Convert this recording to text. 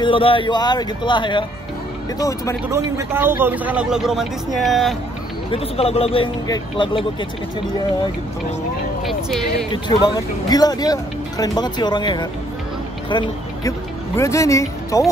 You Are gitulah ya. Itu cuman itu doang yang gue tahu kalau misalkan lagu-lagu romantisnya. Gue tuh suka lagu-lagu yang kayak lagu-lagu kece-kece dia gitu. Kece. Kece banget. Gila, dia keren banget sih orangnya ya. Keren. Gitu. Gue aja ini cowok.